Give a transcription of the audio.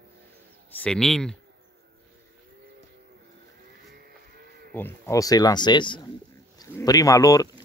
Senin. Bun, o să-i lansez. Prima lor.